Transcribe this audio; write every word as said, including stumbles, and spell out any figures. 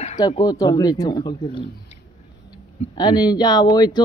तको तुम भी तुम। अनि जा वो।